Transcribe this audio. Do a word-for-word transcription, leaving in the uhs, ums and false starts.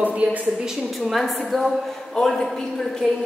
Of the exhibition two months ago, all the people came.